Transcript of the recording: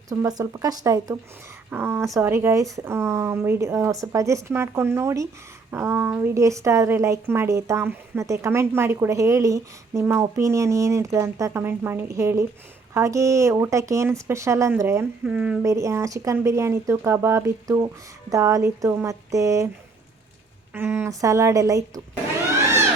ತುಂಬ ಸ್ವಲ್ಪ ಕಷ್ಟ ಆಯಿತು. Sorry guys, video ಸ್ವಲ್ಪ ಅಡ್ಜಸ್ಟ್ ಮಾಡ್ಕೊಂಡು ನೋಡಿ. ವಿಡಿಯೋ ಇಷ್ಟ ಆದರೆ ಲೈಕ್ ಮಾಡಿ ಆಯಿತಾ, ಮತ್ತು ಕಮೆಂಟ್ ಮಾಡಿ ಕೂಡ ಹೇಳಿ, ನಿಮ್ಮ ಒಪಿನಿಯನ್ ಏನಿರ್ತದೆ ಅಂತ ಕಮೆಂಟ್ ಮಾಡಿ ಹೇಳಿ. ಹಾಗೆಯೇ ಊಟಕ್ಕೆ ಏನು ಸ್ಪೆಷಲ್ ಅಂದರೆ ಚಿಕನ್ ಬಿರಿಯಾನಿ ಇತ್ತು, ಕಬಾಬ್ ಇತ್ತು, ದಾಲ್ ಇತ್ತು, ಮತ್ತು ಸಲಾಡೆಲ್ಲ ಇತ್ತು.